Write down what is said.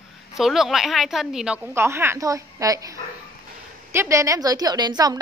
Số lượng loại hai thân thì nó cũng có hạn thôi. Đấy. Tiếp đến em giới thiệu đến dòng.